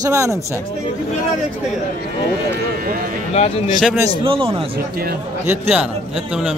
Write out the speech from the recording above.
Menimcha. Shep nechi pul oldi onasi? 7,5. 7 million.